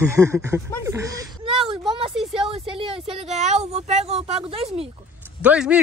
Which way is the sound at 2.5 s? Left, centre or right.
Centre.